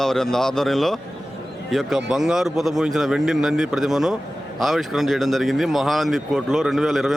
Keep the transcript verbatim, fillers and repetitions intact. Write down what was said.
వారి ఆధ్వర్యంలో ఈ యొక్క బంగారు పొదభూయించిన వెండి నంది ప్రతిమను ఆవిష్కరణ చేయడం జరిగింది మహానంది కోర్టులో రెండు వేల ఇరవై.